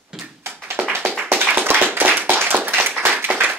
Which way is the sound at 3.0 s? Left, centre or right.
Right.